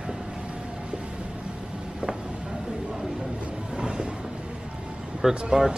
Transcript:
Brooks Bar.